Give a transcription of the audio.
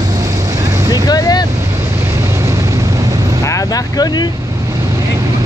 C'est Colette! Elle m'a reconnu!